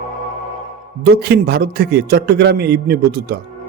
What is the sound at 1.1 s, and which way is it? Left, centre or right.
A man's voice, right.